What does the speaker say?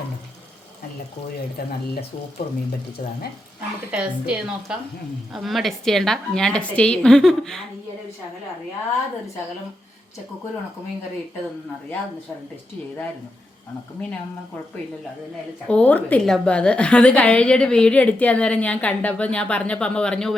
നല്ല കോരി എടുത്ത നല്ല സൂപ്പർ മീൻ പറ്റിച്ചതാണ്. നമുക്ക് ടേസ്റ്റ് ചെയ്ത് നോക്കാം. അമ്മ ടെസ്റ്റ് ചെയ്യണ്ട, ഞാൻ ടെസ്റ്റ് ചെയ്യും. ഞാൻ ഈയിടെ ഒരു ശകലം അറിയാതെ ഒരു ശകലം ചക്കക്കുരു ഉണക്കമീൻ കറി ഇട്ടതൊന്നും അറിയാതെ ഒന്ന് ശകലം ടെസ്റ്റ് ചെയ്തായിരുന്നു. ഉണക്കമീനാകുമ്പോൾ കുഴപ്പമില്ലല്ലോ, അത് തന്നെ. ഓർത്തില്ല അമ്മ. അത് കഴിഞ്ഞിട്ട് വീഡിയോ എടുത്ത അന്നേരം ഞാൻ കണ്ടപ്പോൾ ഞാൻ പറഞ്ഞപ്പോൾ അമ്മ പറഞ്ഞു.